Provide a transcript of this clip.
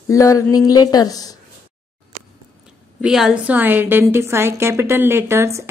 Learning letters. We also identify capital letters.